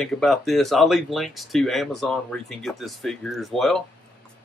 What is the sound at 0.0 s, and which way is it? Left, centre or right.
Speech, centre.